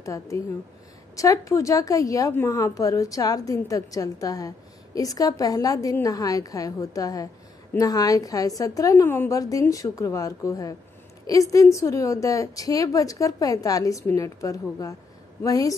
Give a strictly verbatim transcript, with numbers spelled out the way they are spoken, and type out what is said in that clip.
बताती हूँ। छठ पूजा का यह महापर्व चार दिन तक चलता है। इसका पहला दिन नहाय खाए होता है। नहाय खाए सत्रह नवंबर दिन शुक्रवार को है। इस दिन सूर्योदय छह बजकर पैंतालीस मिनट पर होगा। वहीं।